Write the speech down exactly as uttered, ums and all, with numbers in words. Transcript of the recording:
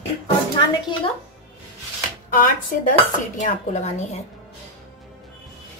और ध्यान रखिएगा आठ से दस सीटियां आपको लगानी है।